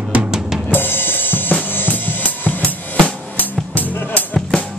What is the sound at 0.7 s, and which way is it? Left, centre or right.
Drum kit, left.